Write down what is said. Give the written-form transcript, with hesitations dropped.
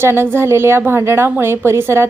अचानक झालेल्या या भांडणामुळे परिसरात.